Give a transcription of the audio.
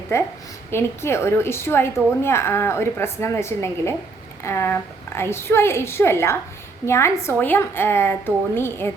എനിക്ക് ഒരു ഇഷ്യൂ ആയി തോന്നിയ ഒരു പ്രശ്നം എന്ന് വെച്ചിട്ടുണ്ടെങ്കിൽ, ഇഷ്യൂ അല്ല, ഞാൻ സ്വയം തോന്നി.